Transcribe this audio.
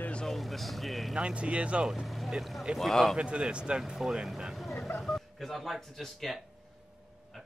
Years old this year. 90 years old. If we bump into this, don't fall in, Dan. Because I'd like to just get a